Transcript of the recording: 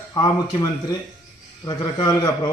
ఆ ముఖ్యమంత్రి రకరకాలుగా.